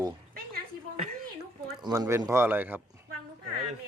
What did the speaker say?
เป็นหยังสิบ่มีหนูกด มันเป็นเพราะอะไรครับ วางหนูพาแม่